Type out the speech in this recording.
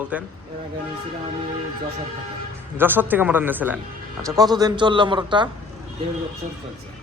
বলতেন। এর আগে নিয়েছিলাম আমি যশোর থেকে। যশোর থেকে মোটর নিয়েছিলেন। আচ্ছা, কতদিন চললো মোটরটা? 1.5 বছর চলছে।